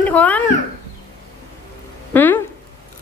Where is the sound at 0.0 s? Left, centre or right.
Centre.